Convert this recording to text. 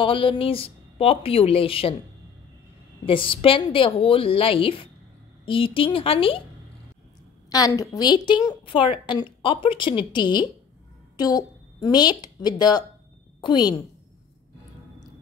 Colony's population. They spend their whole life eating honey and waiting for an opportunity to mate with the queen.